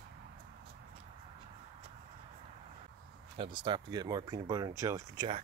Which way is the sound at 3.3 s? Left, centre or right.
Centre.